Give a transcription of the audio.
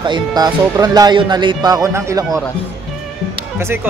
Cainta. Sobrang layo na late pa ako ng ilang oras. Kasi.